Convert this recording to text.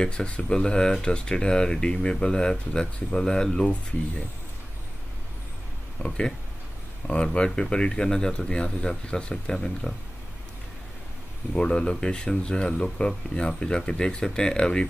Accessible है, trusted है, redeemable है, फ्लेक्सिबल है, लो फी है। ओके, और white paper read करना चाहते हो तो यहाँ से जाके कर सकते हैं आप इनका। गोल्ड एलोकेशन जो है लुकअप यहाँ पे जाके देख सकते हैं। एवरी।